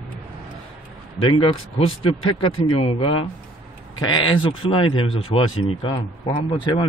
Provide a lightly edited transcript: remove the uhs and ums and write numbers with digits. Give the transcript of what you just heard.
냉각 고스트 팩 같은 경우가 계속 순환이 되면서 좋아지니까 뭐 한번 제 말.